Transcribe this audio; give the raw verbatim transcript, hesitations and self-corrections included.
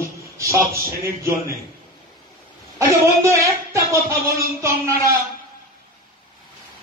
সব শ্রেণীর জন্য। আচ্ছা বন্ধু, একটা কথা বলুন তো আপনারা।